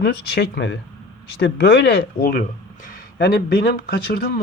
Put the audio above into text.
Çekmedi. İşte böyle oluyor. Yani benim kaçırdığım